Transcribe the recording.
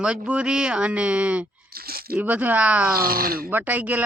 મજબૂરી અને એ બધું આ બટાઈ ગયેલા.